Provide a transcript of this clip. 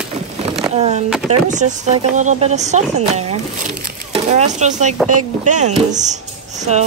There was just like a little bit of stuff in there. The rest was like big bins. So.